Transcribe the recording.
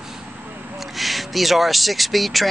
These are a 6-speed